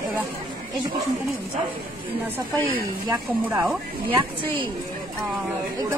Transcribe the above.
एउटा एजुकेसन पनि हुन्छ। यिनीहरू सबै याकको मुढा हो। याक चाहिँ एकदम।